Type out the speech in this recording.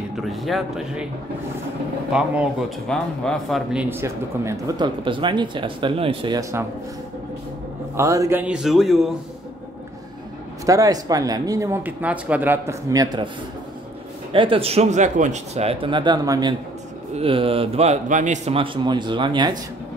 Друзья тоже помогут вам в оформлении всех документов. Вы только позвоните, остальное все я сам организую. Вторая спальня, минимум 15 квадратных метров. Этот шум закончится. Это на данный момент 2 месяца максимум может занять.